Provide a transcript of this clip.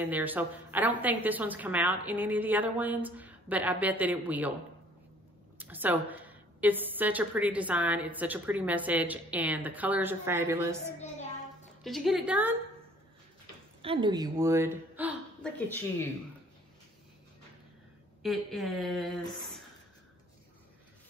In there. So I don't think this one's come out in any of the other ones, but I bet that it will. So it's such a pretty design. It's such a pretty message, and the colors are fabulous. Did you get it done? I knew you would. Oh, look at you. It is